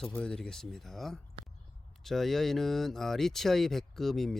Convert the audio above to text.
보여드리겠습니다. 자, 이 아이는 리치아이 백금입니다.